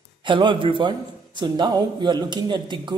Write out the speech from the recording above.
Hello everyone. So now we are looking at the